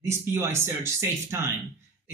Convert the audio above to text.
This POI search saves time.